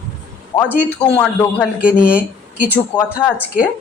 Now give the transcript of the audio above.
অজিত কুমার ডোভালকে নিয়ে কিছু কথা আজকে।